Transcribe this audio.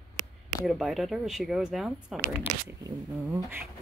You gonna bite at her as she goes down? That's not very nice of you, Moo.